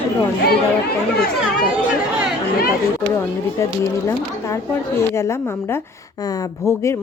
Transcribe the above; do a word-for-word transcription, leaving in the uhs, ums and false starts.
ছিল অঞ্জলি দেওয়ার টাইম, দেখতেই পাচ্ছ আমরা তাড়াতাড়ি করে অঞ্জলিটা দিয়ে নিলাম। তারপর পেয়ে গেলাম আমরা ভোগের।